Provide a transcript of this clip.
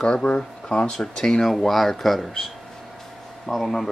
Gerber Concertina wire cutters. Model number.